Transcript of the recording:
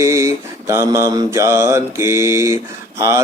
তামাম জাহানকে।